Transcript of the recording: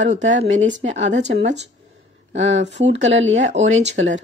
होता है। मैंने इसमें आधा चम्मच फूड कलर लिया है, ऑरेंज कलर।